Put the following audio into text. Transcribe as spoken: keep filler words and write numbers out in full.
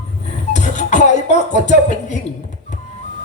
อายมากกว่าเจ้าเป็นหญิง